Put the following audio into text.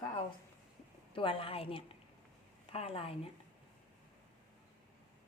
ก็เอา ตัวลายเนี่ย ผ้าลายเนี่ย